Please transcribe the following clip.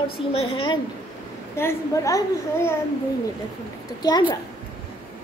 See my hand. Yes, but I am doing it in front of the camera.